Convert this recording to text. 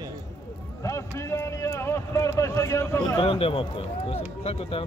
До свидания, otlar tashlagan. Bu dronni ham olib qo'y. Do'stim, sal ko'tarib.